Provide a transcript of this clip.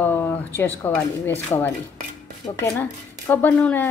చేసుకోవాలి, వేసుకోవాలి. ఓకేనా? కొబ్బరి నూనె.